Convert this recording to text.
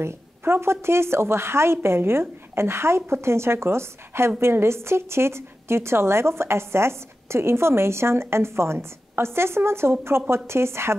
Properties of high value and high potential growth have been restricted due to a lack of access to information and funds. Assessments of properties have